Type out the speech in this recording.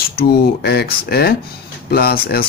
2xa plus S.